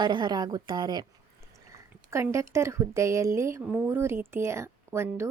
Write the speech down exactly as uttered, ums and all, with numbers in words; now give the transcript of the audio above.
ಅರ್ಹರಾಗುತ್ತಾರೆ. Conductor ಹುದ್ದೆಯಲ್ಲಿ ಮೂರು ರೀತಿಯ ಒಂದು.